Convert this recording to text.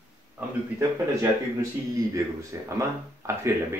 ئەم دوو پیتە بکە لە جیاتی بنووسی liebe Grüße. ئەمە ئەکرێت لە.